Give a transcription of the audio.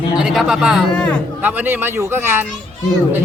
สวัสดีครับป้าป้าครับวันนี้มาอยู่ก็งาน